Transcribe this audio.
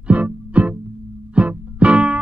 (no speech)